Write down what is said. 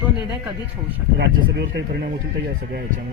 तो निर्णय कधीच होऊ शकत. राज्यसभेवर काही परिणाम होतील का या सगळ्या याच्यामुळे?